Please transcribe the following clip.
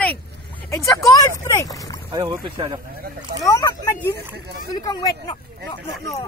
It's a cold spring. No, my jeans will become wet. No, no, no, no.